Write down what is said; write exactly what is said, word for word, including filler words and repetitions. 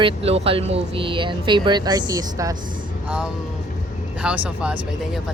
Local movie and favorite artistas. Um, The House of Us by Daniel.